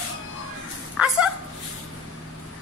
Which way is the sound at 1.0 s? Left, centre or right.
Centre.